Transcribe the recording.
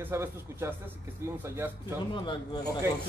Esa vez tú escuchaste, así que estuvimos allá escuchando. Ok.